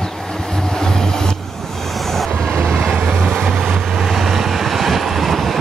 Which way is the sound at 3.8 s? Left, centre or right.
Centre.